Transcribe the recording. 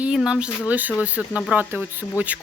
І нам ще залишилось от набрати оцю бочку.